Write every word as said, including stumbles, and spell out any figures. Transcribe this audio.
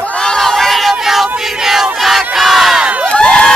Follow N F L females dot com!